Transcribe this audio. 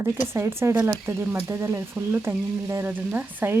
ಅದಕ್ಕೆ ಸೈಡ್ ಸೈಡಲ್ಲಿ ಹಾಕ್ತಾಯಿದ್ದೀವಿ. ಮಧ್ಯದಲ್ಲಿ ಫುಲ್ಲು ತೆಂಗಿನ ಗಿಡ ಇರೋದ್ರಿಂದ ಸೈಡ್.